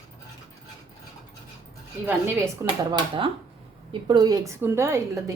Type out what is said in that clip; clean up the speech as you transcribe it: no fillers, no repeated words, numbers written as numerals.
ఇవన్నీ వేసుకున్న తర్వాత ఇప్పుడు ఎగ్స్ కూడా ఇలా.